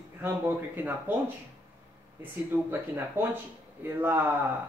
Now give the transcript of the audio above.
Humbucker aqui na ponte, esse duplo aqui na ponte, ela